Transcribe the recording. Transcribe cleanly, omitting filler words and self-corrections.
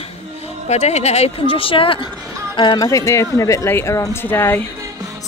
But I don't think they're open just yet. I think they open a bit later on today.